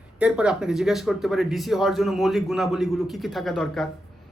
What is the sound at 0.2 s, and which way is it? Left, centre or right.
Speech, centre.